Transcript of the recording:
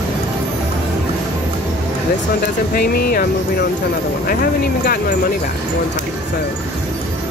This one doesn't pay me, I'm moving on to another one. I haven't even gotten my money back one time, so.